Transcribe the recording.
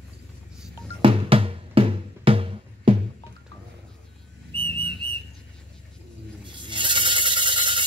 17, 18, 19।